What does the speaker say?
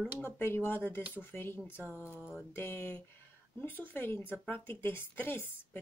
Lungă perioadă de suferință, de nu suferință, practic de stres pe